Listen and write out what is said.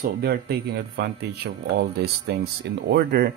So they are taking advantage of all these things in order